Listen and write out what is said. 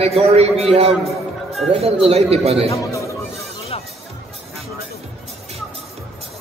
Category, we have Renal Dulaite pa rin.